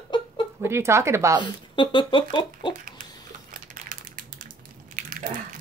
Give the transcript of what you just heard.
What are you talking about?